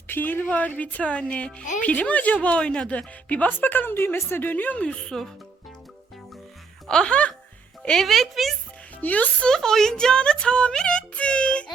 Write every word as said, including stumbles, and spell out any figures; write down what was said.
Pil var bir tane. Pili mi acaba oynadı? Bir bas bakalım düğmesine, dönüyor mu Yusuf? Aha! Evet, biz Yusuf oyuncağını tamir etti.